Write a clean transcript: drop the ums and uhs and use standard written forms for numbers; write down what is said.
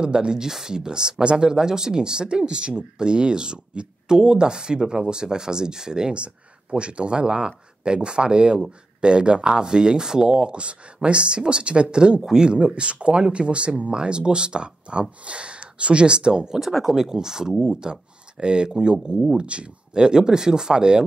Ali de fibras. Mas a verdade é o seguinte, se você tem o intestino preso e toda a fibra para você vai fazer diferença, poxa, então vai lá, pega o farelo, pega a aveia em flocos. Mas se você estiver tranquilo, meu, escolhe o que você mais gostar, tá? Sugestão, quando você vai comer com fruta, com iogurte, eu prefiro farelo.